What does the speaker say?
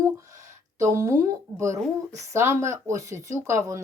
Тому беру саме ось цю каву.